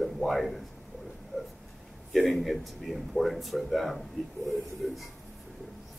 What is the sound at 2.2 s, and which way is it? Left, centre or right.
Speech, centre.